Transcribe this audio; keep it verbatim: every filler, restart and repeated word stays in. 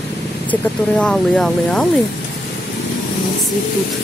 Те, которые алые, алые, алые, они цветут.